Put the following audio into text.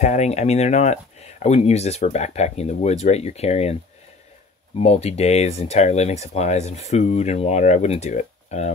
Padding, I mean, they're not, I wouldn't use this for backpacking in the woods, right? You're carrying multi-days, entire living supplies and food and water. I wouldn't do it.